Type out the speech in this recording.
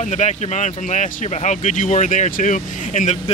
In the back of your mind from last year about how good you were there too, and the